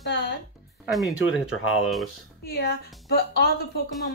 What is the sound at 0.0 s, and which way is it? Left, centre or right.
Music, left.